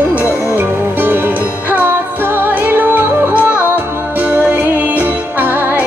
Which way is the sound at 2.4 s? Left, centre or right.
Right.